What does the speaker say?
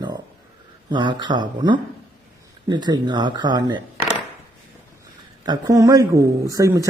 တော့ငါးခါပေါ့နော်နှစ်ထိတ်ငါးခါနဲ့ဒါခွန်မိတ်ကိုစိတ်မချ။